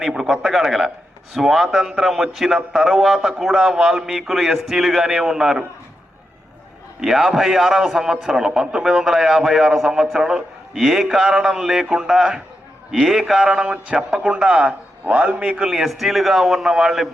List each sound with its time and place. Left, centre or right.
0.0 s a man's voice: centre
7.0 s a man's voice: centre; by 15.6 s right
15.6 s a man's voice: centre